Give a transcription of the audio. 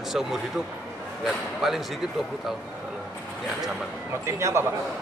Seumur hidup, ya paling sedikit 20 tahun kalau ini ancaman. Motifnya apa, Pak?